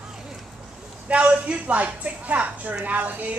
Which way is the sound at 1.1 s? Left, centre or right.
Right.